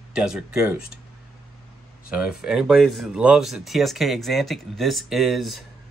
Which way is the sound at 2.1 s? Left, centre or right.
Centre.